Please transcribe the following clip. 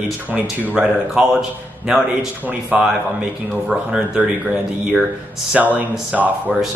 Age 22, right out of college. Now at age 25, I'm making over 130 grand a year selling software. So